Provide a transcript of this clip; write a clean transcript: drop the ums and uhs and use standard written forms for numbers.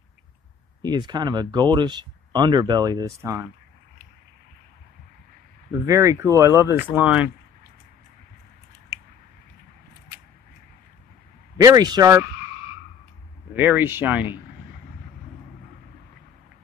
He is kind of a goldish underbelly this time. Very cool. I love this line. Very sharp, very shiny.